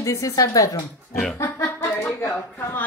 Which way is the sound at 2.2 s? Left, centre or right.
Left.